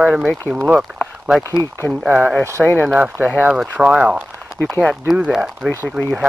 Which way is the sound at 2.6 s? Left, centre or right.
Centre.